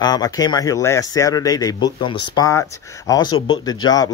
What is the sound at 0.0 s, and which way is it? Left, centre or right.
Speech, centre.